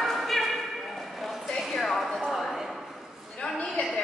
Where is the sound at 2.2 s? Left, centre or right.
Centre.